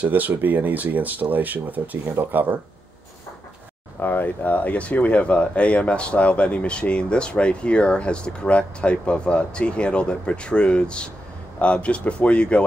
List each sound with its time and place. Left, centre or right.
0.0 s speech: right
4.0 s speech: left